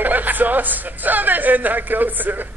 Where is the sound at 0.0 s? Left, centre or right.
Right.